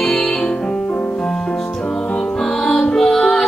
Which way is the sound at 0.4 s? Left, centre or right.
Left.